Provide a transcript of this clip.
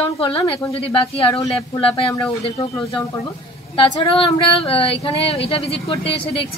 Down করলাম, এখন যদি বাকি আরও ল্যাব খোলা পাই আমরা ওদেরকেও ক্লোজ ডাউন করব। তাছাড়াও আমরা এখানে এটা ভিজিট করতে এসে দেখছি।